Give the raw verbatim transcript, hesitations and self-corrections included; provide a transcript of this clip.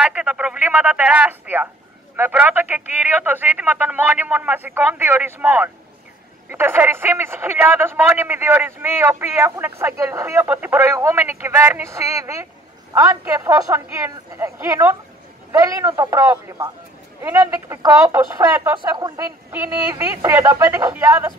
Και τα προβλήματα τεράστια. Με πρώτο και κύριο το ζήτημα των μόνιμων μαζικών διορισμών. Οι τέσσερις χιλιάδες πεντακόσιοι μόνιμοι διορισμοί, οι οποίοι έχουν εξαγγελθεί από την προηγούμενη κυβέρνηση ήδη, αν και εφόσον γίνουν, δεν λύνουν το πρόβλημα. Είναι ενδεικτικό πως φέτος έχουν γίνει ήδη τριάντα πέντε χιλιάδες.